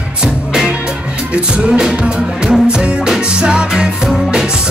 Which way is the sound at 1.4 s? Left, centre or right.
Centre.